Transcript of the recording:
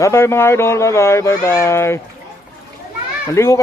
Bye-bye mga idol, bye-bye, bye-bye. Maligo.